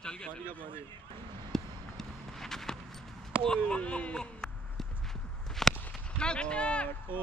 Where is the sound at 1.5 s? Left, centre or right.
Centre.